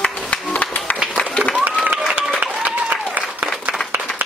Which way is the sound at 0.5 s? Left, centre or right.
Left.